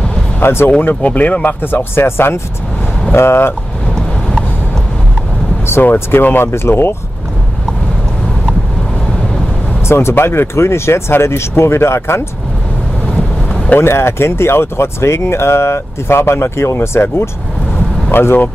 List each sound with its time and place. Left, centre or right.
0.4 s speech: left
0.7 s speech: left
1.6 s speech: left
5.7 s vehicle: left
6.2 s speech: left
9.8 s speech: left
13.7 s speech: left
18.1 s speech: left